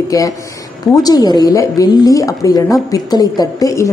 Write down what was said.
இருக்கேன். பூஜை அறையில வெள்ளி அப்படி இல்லைன்னா பித்தளை தட்டு.